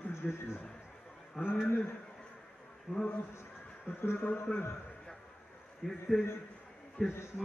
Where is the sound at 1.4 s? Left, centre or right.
Centre.